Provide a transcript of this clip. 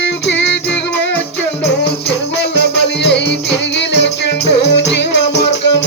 దిగి వచ్చిండు, సిలువల బలి అయి తిరిగి లేచిండు, జీవ మార్గం.